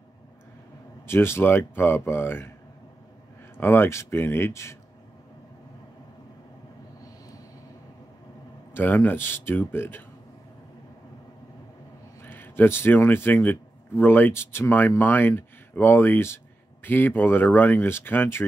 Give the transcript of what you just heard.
Just like Popeye. I like spinach. But I'm not stupid. That's the only thing that relates to my mind of all these people that are running this country.